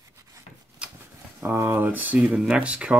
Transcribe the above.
Let's see the next card.